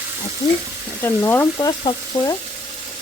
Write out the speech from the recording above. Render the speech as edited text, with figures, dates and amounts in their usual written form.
এখন এটা নরম করে সফট করে।